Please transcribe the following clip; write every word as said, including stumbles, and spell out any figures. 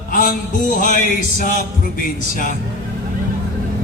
Ang buhay sa probinsya.